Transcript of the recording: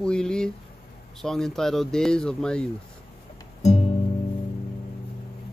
Ku'ili, song entitled Days of My Youth.